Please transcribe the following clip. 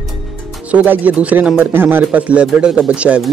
So guys ये दूसरे number पे हमारे पास लैब्राडोर का बच्चा।